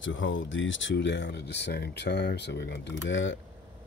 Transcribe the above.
To hold these two down at the same time, so we're gonna do that.